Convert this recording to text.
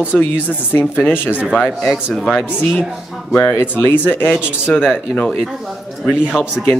Also uses the same finish as the Vibe X and the Vibe Z, where it's laser etched so that, you know, it really helps against